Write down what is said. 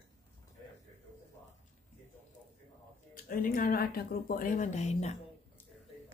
Ini kalau ada kerupuknya udah enak.